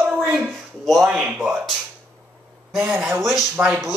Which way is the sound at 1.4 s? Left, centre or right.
Centre.